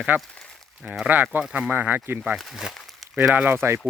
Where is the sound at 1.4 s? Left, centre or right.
Centre.